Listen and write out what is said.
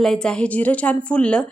घालायचं आहे. जिरं छान फुललं.